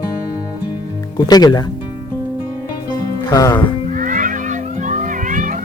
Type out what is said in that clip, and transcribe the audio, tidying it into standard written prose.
कुठे गेला? हा.